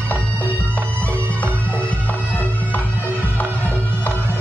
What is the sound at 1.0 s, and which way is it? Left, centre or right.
Bagpipes, left.